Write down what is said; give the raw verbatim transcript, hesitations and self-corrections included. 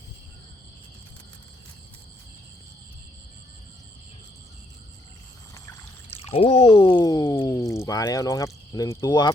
โอ้ มาแล้วน้องครับหนึ่งตัวครับ